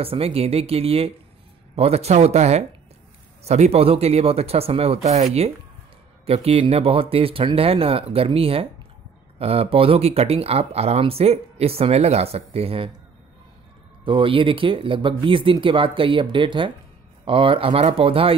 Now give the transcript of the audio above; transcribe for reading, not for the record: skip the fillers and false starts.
समय गेंदे के लिए बहुत अच्छा होता है, सभी पौधों के लिए बहुत अच्छा समय होता है ये, क्योंकि न बहुत तेज़ ठंड है न गर्मी है। पौधों की कटिंग आप आराम से इस समय लगा सकते हैं। तो ये देखिए लगभग 20 दिन के बाद का ये अपडेट है और हमारा पौधा।